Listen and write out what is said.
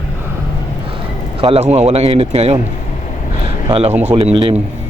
Kala ko nga walang init ngayon. Kala ko makulimlim.